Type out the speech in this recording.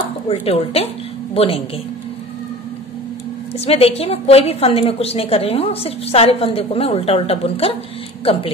उल्टे उल्टे बुनेंगे। इसमें देखिए मैं कोई भी फंदे में कुछ नहीं कर रही हूँ, सिर्फ सारे फंदे को मैं उल्टा उल्टा बुनकर कंप्लीट।